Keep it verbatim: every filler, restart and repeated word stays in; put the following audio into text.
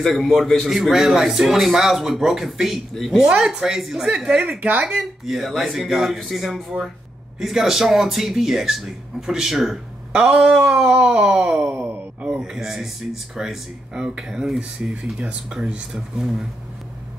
He's like a motivational speaker. He ran like twenty miles with broken feet. What? Crazy. like Is it that. David Goggins? Yeah, that light-skinned dude. You've seen him before? He's got a show on T V, actually. I'm pretty sure. Oh. Okay. Yeah, he's, he's, he's crazy. Okay, let me see if he got some crazy stuff going.